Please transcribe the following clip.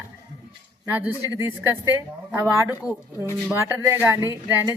నా దృష్టికి తీసుకొస్తే ఆ వార్డుకు వాటర్దే కానీ డ్రైనేజ్.